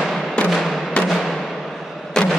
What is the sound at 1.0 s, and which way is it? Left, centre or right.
Music, left.